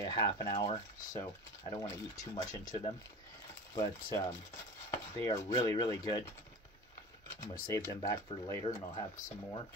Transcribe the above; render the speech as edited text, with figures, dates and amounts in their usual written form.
A half an hour, so I don't want to eat too much into them. But they are really, really good. I'm going to save them back for later, and I'll have some more.